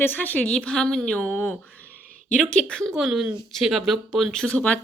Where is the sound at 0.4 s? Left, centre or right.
Centre.